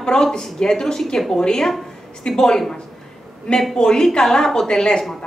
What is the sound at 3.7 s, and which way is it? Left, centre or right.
A woman's voice, centre.